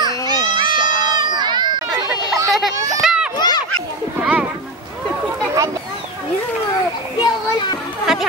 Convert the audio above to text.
Masya Allah.